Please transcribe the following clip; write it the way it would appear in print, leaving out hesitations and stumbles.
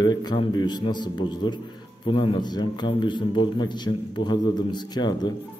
Kan büyüsü nasıl bozulur? Bunu anlatacağım. Kan büyüsünü bozmak için bu hazırladığımız kağıdı